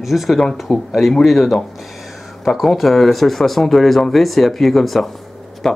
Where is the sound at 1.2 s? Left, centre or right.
Centre.